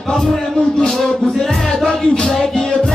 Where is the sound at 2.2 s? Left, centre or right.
Centre.